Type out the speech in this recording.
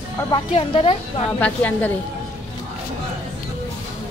और बाकी अंदर है? हाँ, बाकी अंदर है।